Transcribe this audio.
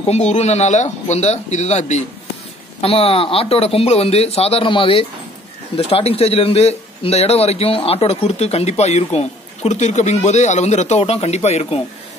கொம்பு உருவினால வந்த இதுதான் இப்படி. நம்ம ஆட்டோட கொம்புல வந்து சாதாரணமாகவே இந்த ஸ்டார்டிங் ஸ்டேஜ்ல இருந்து இந்த இடம் வரைக்கும் ஆட்டோட குருத்து கண்டிப்பாக இருக்கும். குருத்து இருக்கு அப்படிங்கும்போது அதில் வந்து ரத்த ஓட்டம் கண்டிப்பாக இருக்கும்.